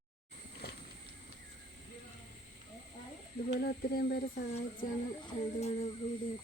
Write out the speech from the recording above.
ഇതുപോലെ ഒത്തിരിയും പേര് സഹായിച്ചാണ് ഇതുപോലെ വീട്.